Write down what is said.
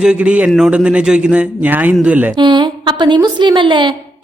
ചോദിക്കടി, എന്നോട് എന്തിനാ ചോദിക്കുന്നത്? ഞാൻ ഹിന്ദു അല്ലേ? അപ്പൊ നീ മുസ്ലിം അല്ലേ?